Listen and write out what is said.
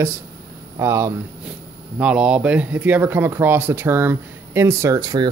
Not all, but if you ever come across the term inserts for your